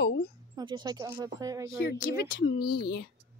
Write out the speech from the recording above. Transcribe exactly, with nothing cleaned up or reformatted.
No, just like I'm gonna put it right right here. Here, give it to me.